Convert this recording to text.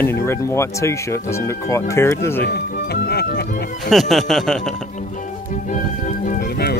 In a red and white t-shirt doesn't look quite period, does he? The man.